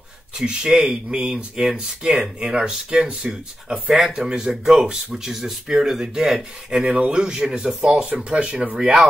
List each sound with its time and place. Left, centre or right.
0.4 s speech: centre
3.9 s speech: centre